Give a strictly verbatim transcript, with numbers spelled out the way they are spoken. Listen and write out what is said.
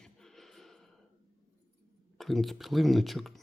В принципі, ливничок.